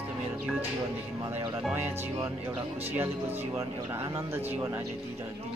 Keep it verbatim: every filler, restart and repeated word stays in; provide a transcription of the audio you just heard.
मेरो त्यो जीवनदेखि मलाई एउटा नयाँ जीवन, एउटा खुसियालीको जीवन, एउटा आनन्द जीवन अहिले दिएर।